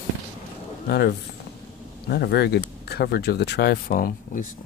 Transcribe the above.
Not a very good coverage of the trifoam, at least